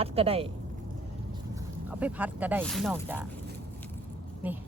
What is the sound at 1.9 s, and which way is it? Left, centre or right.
Speech, centre.